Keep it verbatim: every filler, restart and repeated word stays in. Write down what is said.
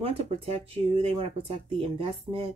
Want to protect you. They want to protect the investment.